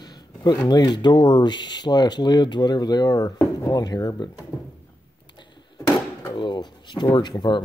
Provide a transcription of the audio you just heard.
Putting these doors slash lids, whatever they are, on here, but a little storage compartment.